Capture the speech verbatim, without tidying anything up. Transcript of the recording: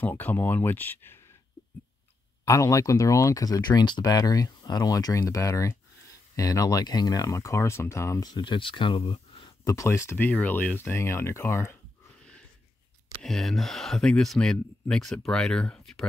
Won't come on, which I don't like when they're on because it drains the battery. I don't want to drain the battery. And I like hanging out in my car sometimes. It's just kind of a, the place to be, really, is to hang out in your car. And I think this made makes it brighter. If you press